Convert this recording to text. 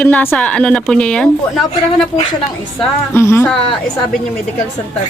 Nasa ano na po niya yan? Opo, naoperahan na po siya ng isa sa Avenue Medical Center.